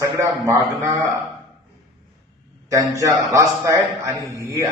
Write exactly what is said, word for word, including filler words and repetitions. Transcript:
सगळ्या मागण्या त्यांच्या रास्त आहेत आणि ही.